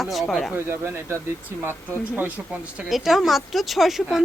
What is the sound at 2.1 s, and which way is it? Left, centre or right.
Speech, centre.